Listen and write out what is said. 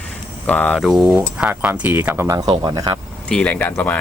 ก็ดูภาคความถี่กับกำลังส่งก่อนนะครับ ที่แรงดันประมาณ